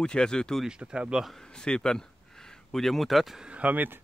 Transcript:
Útjelző turistatábla szépen ugye mutat, amit.